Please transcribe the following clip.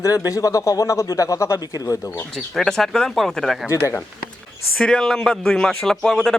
বেশি কথা কব না, দুইটা কথা কয় বিক্রি করে দেবো। জি, তো এটা সাইড করে দেন, পরবর্তীটা দেখেন। জি দেখান। সিরিয়াল নাম্বার 2 মাশাআল্লাহ, পরবর্তীটা।